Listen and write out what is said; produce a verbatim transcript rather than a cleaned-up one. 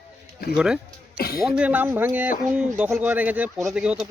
কি করে? মন্দিরের নাম ভাঙে এখন দখল করে রেখেছে, পরে দিকে হতো।